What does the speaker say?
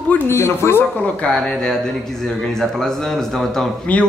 Bonito. Porque não foi só colocar, né? A Dani quis organizar pelas anos, então